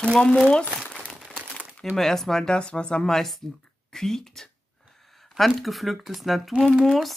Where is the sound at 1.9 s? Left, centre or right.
Centre.